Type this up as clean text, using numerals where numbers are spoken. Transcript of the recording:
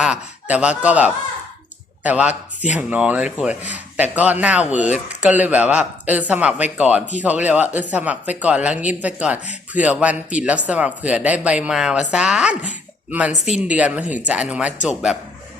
แต่ว่าก็แบบ แต่ว่าเสียงน้องนะทุกคน แต่ก็หน้าเหวอก็เลยแบบว่า เออสมัครไปก่อน พี่เขาก็เลยว่าเออสมัครไปก่อนแล้วงินไปก่อนเผื่อวันปิดรับสมัครเผื่อได้ใบมาว่าซ่านมันสิ้นเดือนมันถึงจะอนุมัติจบแบบ